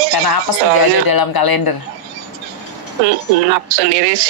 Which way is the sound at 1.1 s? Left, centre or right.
Left.